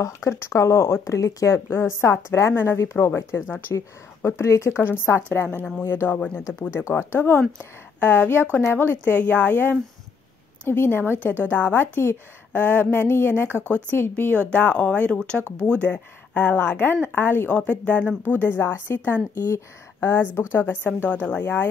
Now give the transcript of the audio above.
Krčkalo otprilike sat vremena, vi probajte, znači otprilike kažem sat vremena mu je dovoljno da bude gotovo. Vi ako ne volite jaje, vi nemojte dodavati. Meni je nekako cilj bio da ovaj ručak bude lagan, ali opet da nam bude zasitan i zbog toga sam dodala jaje.